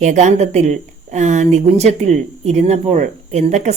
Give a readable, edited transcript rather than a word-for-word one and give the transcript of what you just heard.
ഏകാന്തത്തിൽ നികുഞ്ചത്തിൽ ഇരുന്നപ്പോൾ എന്തൊക്കെ